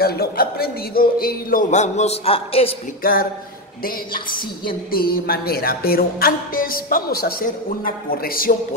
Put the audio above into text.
Lo aprendido y lo vamos a explicar de la siguiente manera. Pero antes vamos a hacer una corrección.